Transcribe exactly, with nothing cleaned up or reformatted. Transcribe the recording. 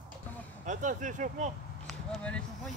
Attends, c'est l'échauffement. Ouais, bah l'échauffement.